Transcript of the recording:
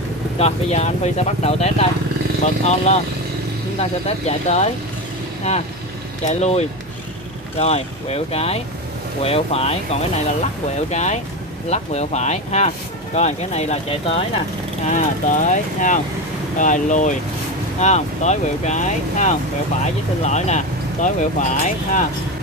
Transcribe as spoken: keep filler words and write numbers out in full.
Rồi bây giờ anh Phi sẽ bắt đầu test đây. Bật on lên, chúng ta sẽ test chạy tới ha, chạy lui, rồi quẹo trái, quẹo phải, còn cái này là lắc quẹo trái, lắc quẹo phải ha. Rồi cái này là chạy tới nè, à, tới ha, rồi lùi ha, tới quẹo trái ha, quẹo phải chứ xin lỗi nè, tới quẹo phải ha.